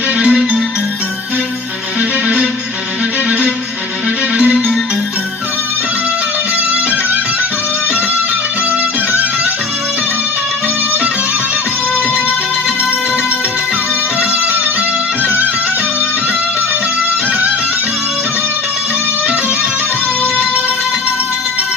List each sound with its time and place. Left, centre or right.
0.2 s music: centre
2.0 s music: right
15.2 s music: right